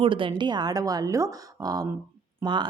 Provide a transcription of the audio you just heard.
కూడదండి ఆడవాళ్ళు. మా.